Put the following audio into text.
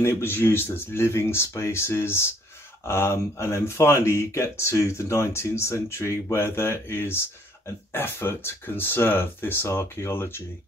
It was used as living spaces. And then finally you get to the 19th century where there is an effort to conserve this archaeology.